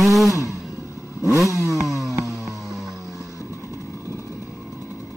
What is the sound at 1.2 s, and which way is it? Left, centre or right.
Motorcycle, right.